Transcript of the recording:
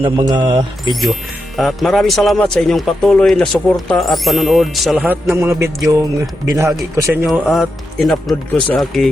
Ng mga video. At maraming salamat sa inyong patuloy na suporta at panonood sa lahat ng mga video binahagi ko sa inyo at in-upload ko sa aking